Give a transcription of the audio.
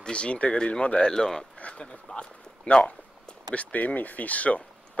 Disintegri il modello, ma... Te ne sbatti. No, bestemmi fisso.